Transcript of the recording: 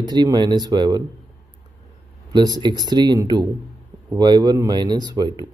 Y3 minus y1 plus x3 into y1 minus y2.